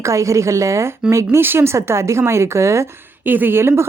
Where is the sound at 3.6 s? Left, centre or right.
Right.